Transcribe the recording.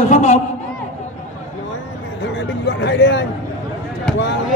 Phát bóng. Thằng này bình luận hay đấy anh.